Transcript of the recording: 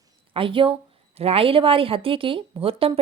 అయ్యో, రాయలవారి హత్యకి ముహూర్తం.